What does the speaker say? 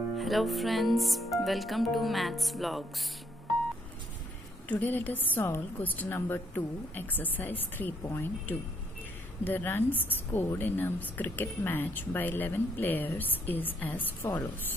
Hello friends, welcome to Maths Vlogs. Today let us solve question number 2, exercise 3.2. The runs scored in a cricket match by 11 players is as follows.